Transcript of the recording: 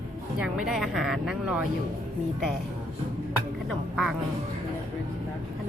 ยังไม่ได้อาหารนั่งรออยู่ มีแต่ ขนมปัง